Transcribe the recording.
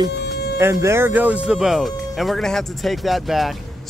And there goes the boat. And we're gonna have to take that back.